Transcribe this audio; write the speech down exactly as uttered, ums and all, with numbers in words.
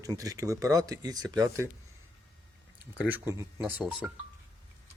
Потім трішки випирати і цепляти кришку насосу.